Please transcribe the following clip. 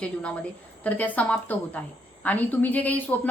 जीवनामध्ये, तर त्या समाप्त होत आहे. आणि तुम्ही जे काही स्वप्न